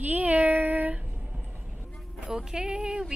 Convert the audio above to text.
Here. Okay, we